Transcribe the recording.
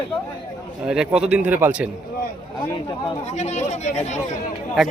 এটা কতদিন ধরে পালছেন? আমি এটা পালছি 1 বছর। এক।